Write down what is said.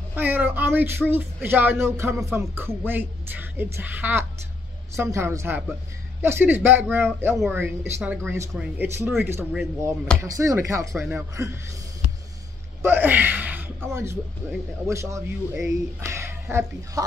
I had an Army Truth, as y'all know, coming from Kuwait. It's hot. Sometimes it's hot, but y'all see this background? Don't worry, it's not a green screen. It's literally just a red wall on the couch. Sitting on the couch right now. But I want to just I wish all of you a happy holiday.